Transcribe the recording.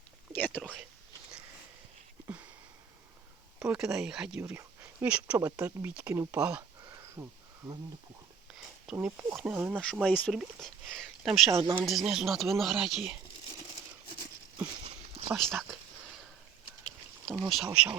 Є трохи. Повикидай їх гадюрів. Ви щоб чоба тобі тільки не впала. Вона не пухне. То не пухне, але нашу має сорбіти. Там ще одна он де знизу над винограді є. Ось так. Тому шау-шау.